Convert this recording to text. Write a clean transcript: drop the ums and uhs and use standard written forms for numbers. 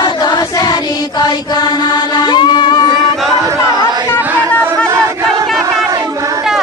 दशरी कैकन।